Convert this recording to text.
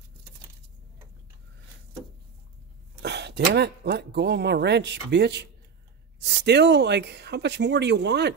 Damn it, let go of my wrench, bitch. Still, like, how much more do you want?